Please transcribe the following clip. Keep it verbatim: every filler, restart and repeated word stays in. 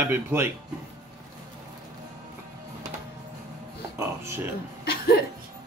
Plate. Oh shit.